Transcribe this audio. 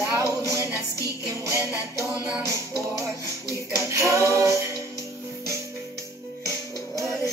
Loud when I speak and when I don't, I'm a bore. We've got power. What